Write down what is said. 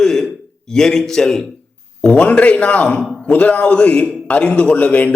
எரிச்சல். ஒன்றை நாம் முதலாவது அறிந்து கொள்ள வேண்டும்.